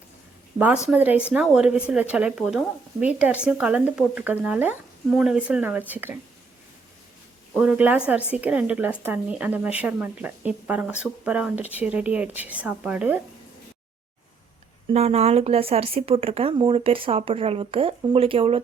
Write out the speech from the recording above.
பாஸ்மதி ரைஸ்னால் ஒரு விசில் வச்சாலே போதும். வீட்டு அரிசியும் கலந்து போட்டிருக்கிறதுனால 3 விசில் நான் வச்சுக்கிறேன். ஒரு கிளாஸ் அரிசிக்கு 2 கிளாஸ் தண்ணி அந்த மெஷர்மெண்ட்டில். இப்போ பாருங்கள், சூப்பராக வந்துடுச்சு, ரெடி ஆகிடுச்சு சாப்பாடு. நான் 4 கிளாஸ் அரிசி போட்டிருக்கேன், 3 பேர் சாப்பிட்ற அளவுக்கு. உங்களுக்கு எவ்வளோ